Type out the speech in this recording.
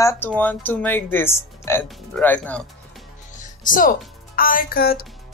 Not want to make this right now. So I cut.